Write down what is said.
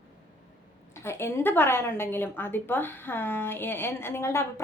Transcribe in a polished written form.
എന്ത് പറയാനുണ്ടെങ്കിലും അതിപ്പോൾ നിങ്ങളുടെ അഭിപ്രായം.